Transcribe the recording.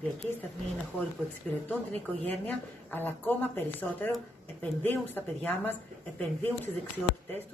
Νηπιακοί σταθμοί είναι χώροι που εξυπηρετούν την οικογένεια, αλλά ακόμα περισσότερο επενδύουν στα παιδιά μας, επενδύουν στις δεξιότητές τους.